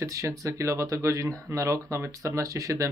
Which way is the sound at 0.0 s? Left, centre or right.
Right.